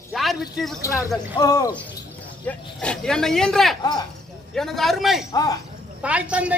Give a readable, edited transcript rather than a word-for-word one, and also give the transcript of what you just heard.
யார் விற்றிருக்கிறார்கள்? என்னை ஈன்ற எனது அருமை தாய் தந்தை.